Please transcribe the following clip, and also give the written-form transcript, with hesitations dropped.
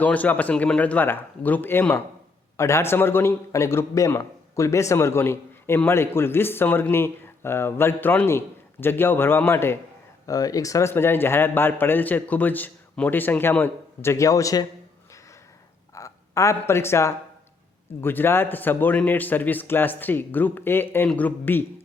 ગૌણ સેવા પસંદગી મંડળ દ્વારા ગ્રુપ એમાં 18 સંવર્ગોની અને ગ્રુપ બેમાં કુલ બે સંવર્ગોની, એમ મળી કુલ 20 સંવર્ગની વર્ગ 3ની જગ્યાઓ ભરવા માટે એક સરસ મજાની જાહેરાત બહાર પડેલ છે. ખૂબ જ મોટી સંખ્યામાં જગ્યાઓ છે. આ પરીક્ષા Gujarat Subordinate Service Class 3 Group A and Group B.